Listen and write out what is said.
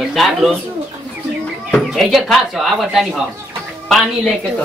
चार लो ऐजे खा सो आवतानी हम पानी लेके तो।